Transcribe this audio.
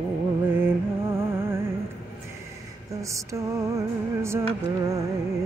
Holy night, the stars are bright.